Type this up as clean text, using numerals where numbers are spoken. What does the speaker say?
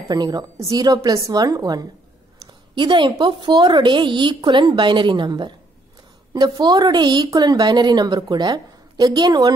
பண்ணிக்கிறோம். 0 + 1 1. இதான் இப்போ 4 உடைய equivalent binary number. இந்த 4 உடைய equivalent binary number கூட எகெயின் 1.